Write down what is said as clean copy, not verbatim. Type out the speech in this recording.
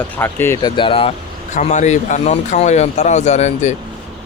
থাকে। এটা যারা খামারি বা নন খামারি হন তারাও জানেন যে।